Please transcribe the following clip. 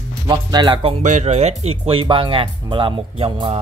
Vâng, đây là con BRS IQ 3000 mà là một dòng.